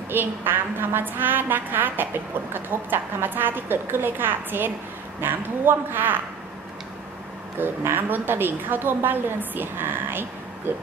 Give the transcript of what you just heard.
เองตามธรรมชาตินะคะ แต่เป็นผลกระทบจากธรรมชาติที่เกิดขึ้นเลยค่ะ เช่น น้ำท่วมค่ะ เกิดน้ำล้นตลิ่งเข้าท่วมบ้านเรือนเสียหาย เกิด